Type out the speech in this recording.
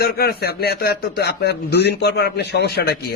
দরকার আছে? আপনি এত এত তো আপনার দুদিন পর পর আপনার সমস্যাটা কি?